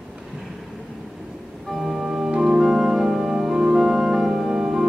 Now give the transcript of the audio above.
(no speech)